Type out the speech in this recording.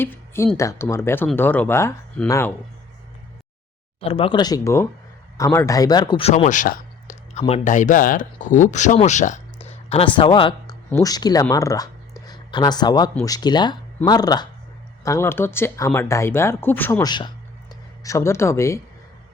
ইনতা তোমার বেতন ধরো বা নাও। তার বাক্যটা শিখবো, আমার ড্রাইভার খুব সমস্যা। আমার ড্রাইভার খুব সমস্যা। আনা সাওয়াক মুশকিলা মাররা। আনা সাওয়াক মুশকিলা মাররা। বাংলা অর্থ হচ্ছে আমার ড্রাইভার খুব সমস্যা। শব্দ অর্থ হবে।